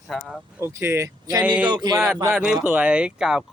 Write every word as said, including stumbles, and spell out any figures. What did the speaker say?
ครับ โอเค แค่นี้ก็โอเค วาด แล้ว วาดไม่สวยกราบ